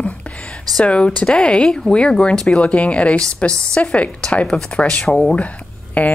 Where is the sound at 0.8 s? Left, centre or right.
Left.